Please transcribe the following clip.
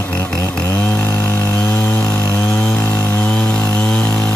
(no speech)